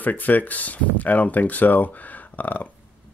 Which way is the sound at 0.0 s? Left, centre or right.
Left.